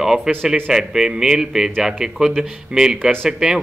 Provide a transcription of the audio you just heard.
Officially site पे mail पे जाके खुद मेल कर सकते हैं।